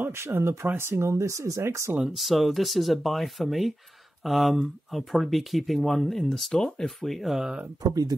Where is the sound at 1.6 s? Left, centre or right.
Right.